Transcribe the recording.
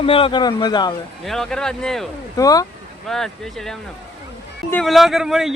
મેળો કરવાની મજા આવે. મેળો કરવા જ નહીં આવ્યો. તો? બસ સ્પેશિયલ એમનો. હિન્દી બ્લોગર મળી.